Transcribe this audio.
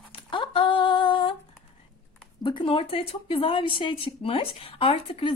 Aa! Bakın ortaya çok güzel bir şey çıkmış. Artık.